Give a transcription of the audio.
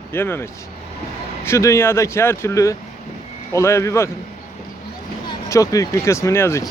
Yememek. Şu dünyadaki her türlü olaya bir bakın. Çok büyük bir kısmı ne yazık.